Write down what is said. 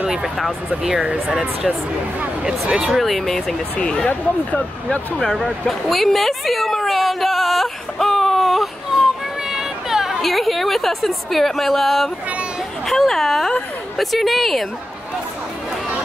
For thousands of years, and it's really amazing to see. We miss you, Miranda. Oh, Miranda. You're here with us in spirit, my love. Hello. What's your name?